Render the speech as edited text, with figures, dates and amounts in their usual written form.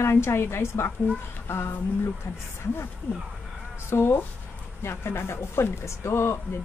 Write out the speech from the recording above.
Lancar ya guys, sebab aku memerlukan sangat ni. So, yang akan ada open dekat situ.